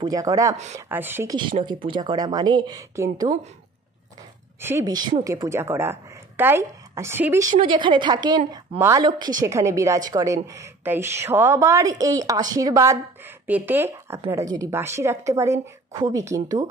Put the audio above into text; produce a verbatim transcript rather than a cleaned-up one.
পূজা করা, আর শ্রীকৃষ্ণকে পূজা করা মানে কিন্তু শ্রী বিষ্ণুকে পূজা করা। তাই আর শ্রী বিষ্ণু যেখানে থাকেন মা লক্ষ্মী সেখানে বিরাজ করেন। তাই সবার এই আশীর্বাদ পেতে আপনারা যদি বাসি রাখতে পারেন খুবই কিন্তু।